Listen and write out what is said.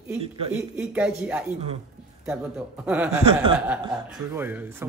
一回しか行ったこと。すごいよ。